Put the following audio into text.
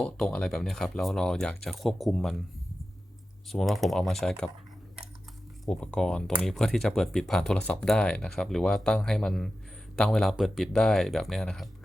ตรงอะไรแบบนี้ครับ แล้วเราอยากจะควบคุมมัน สมมติว่าผมเอามาใช้กับ อุปกรณ์ตรงนี้เพื่อที่จะเปิดปิดผ่านโทรศัพท์ได้นะครับ หรือว่าตั้งให้มันตั้งเวลาเปิดปิดได้แบบนี้นะครับ